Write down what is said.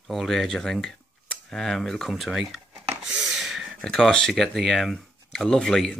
Old age, I think. It'll come to me. Of course, you get the a lovely